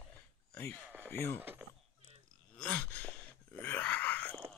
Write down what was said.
I feel.